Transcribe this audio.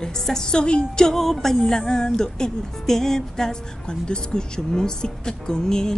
Esa soy yo bailando en las tiendas cuando escucho música con el.